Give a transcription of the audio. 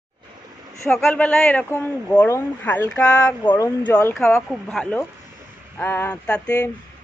সকালবেলা এরকম গরম হালকা গরম জল খাওয়া খুব ভালো, তাতে।